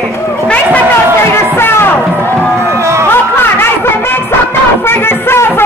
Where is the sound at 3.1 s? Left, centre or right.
Left.